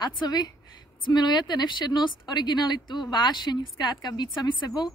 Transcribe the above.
A co vy? Co milujete nevšednost, originalitu, vášeň, zkrátka být sami sebou?